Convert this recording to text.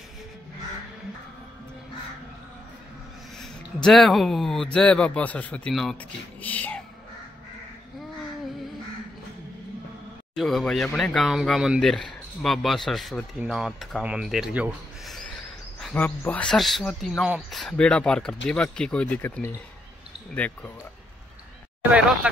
जय हो, जय बाबा सरस्वती नाथ की। जो है भाई अपने गांव का मंदिर, बाबा सरस्वती नाथ का मंदिर। यो बाबा सरस्वती नाथ बेड़ा पार कर दिया, बाकी कोई दिक्कत नहीं। देखो भाई रोहतक।